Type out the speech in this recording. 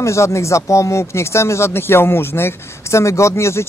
Żadnych zapomóg, nie chcemy żadnych jałmużnych, chcemy godnie żyć.